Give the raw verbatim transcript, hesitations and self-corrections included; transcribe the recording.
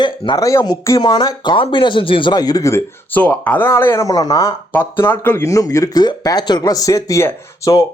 நிறைய முக்கியமான காம்பினேஷன் சீன்ஸ்லாம் இருக்குது. ஸோ அதனால என்ன பண்ணலாம்னா, பத்து நாட்கள் இன்னும் இருக்குது பேட்ச் ஒர்க்லாம் சேர்த்திய. ஸோ.